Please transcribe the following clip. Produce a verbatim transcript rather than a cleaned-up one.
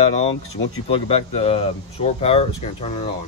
That on, because once you plug it back to uh, shore power, it's gonna turn it on.